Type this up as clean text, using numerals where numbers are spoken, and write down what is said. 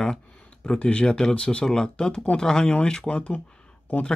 Proteger a tela do seu celular, tanto contra arranhões quanto contra